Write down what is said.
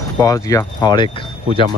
पहुंच गया और एक पूजा।